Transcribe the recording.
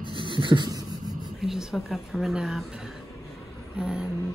I just woke up from a nap and